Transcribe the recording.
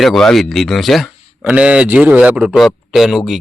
વાવી જ દીધું છે અને જીરું આપણું ટોપ 10 ઉગી.